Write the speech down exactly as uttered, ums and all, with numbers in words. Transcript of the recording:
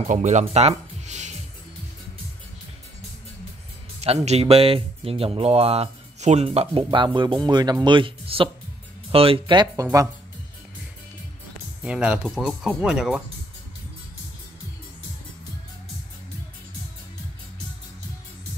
Còn mười lăm tám. Đánh giê bê những dòng loa full ba mươi, bốn mươi, năm mươi, sub hơi kép vân vân. Em này là thuộc phân khúc khủng rồi nha các bác.